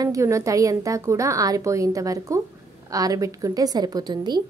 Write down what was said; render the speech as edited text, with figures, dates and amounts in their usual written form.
ఉన్న తడి అంతా కూడా ఆరిపోయేంత వరకు ఆరబెట్టుకుంటే సరిపోతుంది.